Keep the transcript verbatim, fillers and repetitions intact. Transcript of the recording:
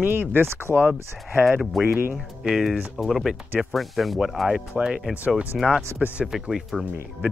Me, this club's head weighting is a little bit different than what I play, and so it's not specifically for me. The